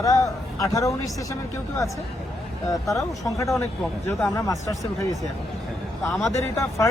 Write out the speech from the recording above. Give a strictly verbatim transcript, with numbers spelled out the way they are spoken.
আঠারো উনিশ সেশনের কেউ কেউ আছে, আহ, তারাও সংখ্যাটা অনেক কম, যেহেতু আমরা মাস্টার্সে উঠে গেছি এখন। তো আমাদের এটা।